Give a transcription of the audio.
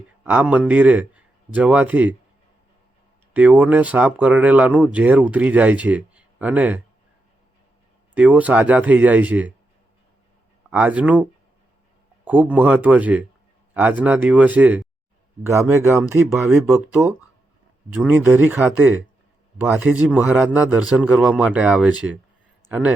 આ મંદિરે જવાથી તેઓને સાપ કરડેલાનું ઝેર ઉતરી જાય છે અને તેઓ સાજા થઈ જાય છે. આજનું ખૂબ મહત્ત્વ છે. આજના દિવસે ગામે ગામથી ભાવિ ભક્તો જૂની ધરી ખાતે ભાથીજી મહારાજના દર્શન કરવા માટે આવે છે અને.